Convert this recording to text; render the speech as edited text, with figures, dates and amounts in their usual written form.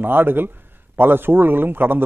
நாடுகள் பல சூழல்களும் கடந்து.